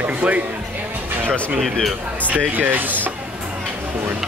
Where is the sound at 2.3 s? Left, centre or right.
Right.